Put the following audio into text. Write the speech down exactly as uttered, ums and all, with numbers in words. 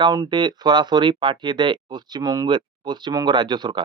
অ্যাকাউন্টে সরাসরি পাঠিয়ে দেয় পশ্চিমবঙ্গের পশ্চিমবঙ্গ রাজ্য সরকার।